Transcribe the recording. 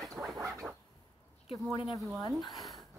Good morning, everyone.